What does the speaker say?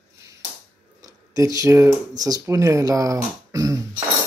Deci, se spune la